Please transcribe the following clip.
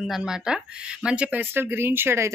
అనమాట. మంచి pastel green shade అయితే.